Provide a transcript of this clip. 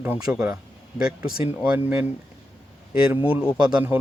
ধ্বংস করা। Bactrocin ointment এর মূল উপাদান হল।